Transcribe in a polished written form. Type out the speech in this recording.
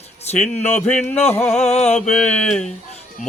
ছিন্ন ভিন্ন হবে।